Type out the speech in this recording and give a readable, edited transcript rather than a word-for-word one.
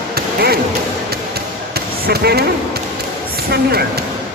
Poin 10-9.